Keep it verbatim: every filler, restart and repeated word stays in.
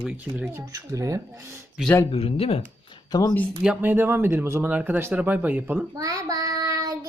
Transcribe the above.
Bu iki lira, iki buçuk liraya. Güzel bir ürün değil mi? Tamam, biz yapmaya devam edelim o zaman, arkadaşlara bay bay yapalım. Bye bye.